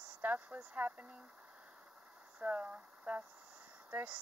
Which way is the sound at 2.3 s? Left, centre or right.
Centre.